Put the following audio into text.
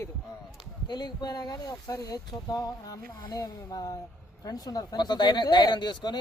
తెలియకపోయినా కానీ ఒకసారి ఏది చూద్దాం అనే మా ఫ్రెండ్స్ ఉన్నారు. కొత్త ధైర్యం తీసుకొని.